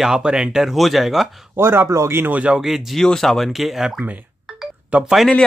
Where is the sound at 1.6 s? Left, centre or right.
Right.